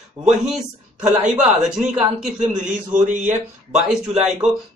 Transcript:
वहीं थलाइवा रजनीकांत की film release हो रही है 22 जुलाई को।